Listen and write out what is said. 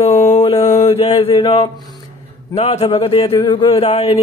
बोल जय श्री राम। नाथ भगत यति सुखदायिनी।